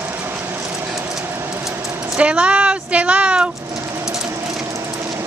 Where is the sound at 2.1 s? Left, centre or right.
Centre.